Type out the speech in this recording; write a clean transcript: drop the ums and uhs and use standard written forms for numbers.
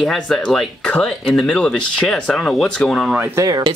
He has that, like, cut in the middle of his chest. I don't know what's going on right there. It